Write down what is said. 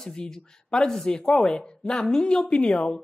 Esse vídeo para dizer qual é, na minha opinião,